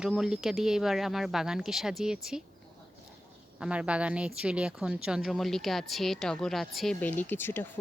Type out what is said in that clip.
চন্দ্রমল্লিকা দিয়ে এবার আমার বাগানকে সাজিয়েছি। আমার বাগানে অ্যাকচুয়ালি এখন চন্দ্রমল্লিকা আছে, টগর আছে, বেলি কিছুটা।